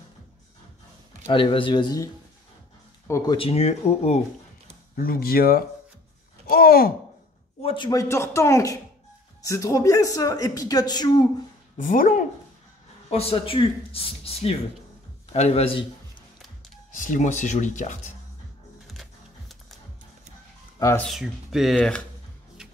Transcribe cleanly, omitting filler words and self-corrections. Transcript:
Allez, vas-y, vas-y. On continue. Oh, oh. Lugia. Oh! What, tu m'as Tortank! C'est trop bien ça! Et Pikachu! Volant! Oh, ça tue! Sleeve. Allez, vas-y. Sleeve-moi ces jolies cartes. Ah, super.